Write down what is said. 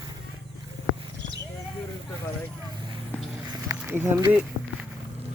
এখান দিয়ে।